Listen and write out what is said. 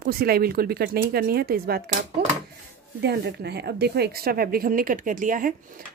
आपको सिलाई बिल्कुल भी कट नहीं करनी है, तो इस बात का आपको ध्यान रखना है। अब देखो एक्स्ट्रा फैब्रिक हमने कट कर लिया है।